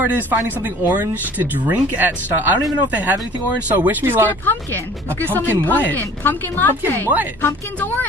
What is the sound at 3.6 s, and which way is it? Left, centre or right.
Speech, right.